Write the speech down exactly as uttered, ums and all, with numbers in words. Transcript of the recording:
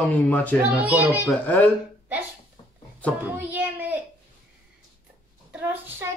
Macie na koro kropka p l. Też Co promujemy troszeczkę.